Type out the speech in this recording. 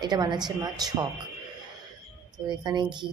এটা বানাচ্ছে মা ছক। তো এখানে ঘি।